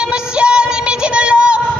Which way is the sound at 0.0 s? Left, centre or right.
Centre.